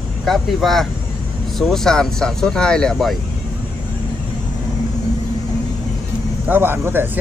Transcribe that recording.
Captiva số sàn sản xuất 207. Các bạn có thể xem.